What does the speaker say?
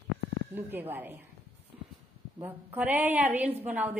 लुकेको अरे यहाँ। भर्खरै यहाँ रिल्स बनाउँदै।